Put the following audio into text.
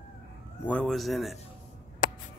What was in it?